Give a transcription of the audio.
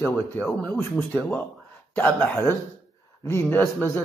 المستوى تاعو ماهوش مستوى تاع محرز اللي الناس مازال.